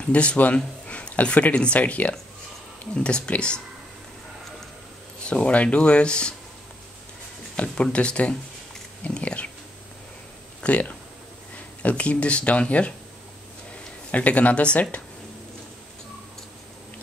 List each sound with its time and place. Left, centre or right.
0.0 s speech: left
5.2 s speech: left
7.5 s speech: left
9.0 s dog: left
10.6 s speech: left
14.1 s speech: left